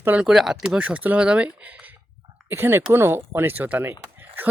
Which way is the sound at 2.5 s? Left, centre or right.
Right.